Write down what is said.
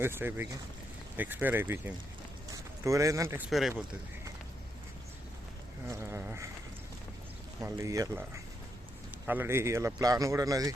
Waste అయిపోయింది, expire అయిపోయింది. 12 అయిందంటే ఎక్స్పైర్ అయిపోతుంది. మళ్ళీ ఇవాళ ఆల్రెడీ ఇలా ప్లాన్ కూడా ఉన్నది.